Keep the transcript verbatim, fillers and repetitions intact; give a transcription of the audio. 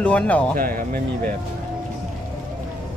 ล้วนเหรอ ใช่ครับไม่มีแบบ